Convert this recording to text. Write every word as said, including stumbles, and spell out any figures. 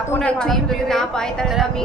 দেখছো ইউটিউবে না পাই, তাহলে আমি।